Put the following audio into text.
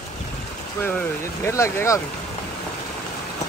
ये ढेर लग जाएगा अभी।